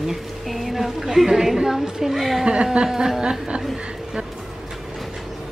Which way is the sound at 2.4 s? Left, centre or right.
Right.